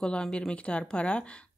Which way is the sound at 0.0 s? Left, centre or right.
Centre.